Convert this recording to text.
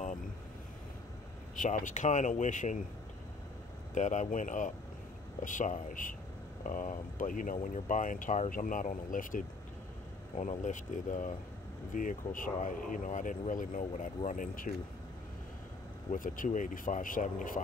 So I was kind of wishing that I went up a size. But you know, when you're buying tires, I'm not on a lifted vehicle, so I didn't really know what I'd run into with a 285 75.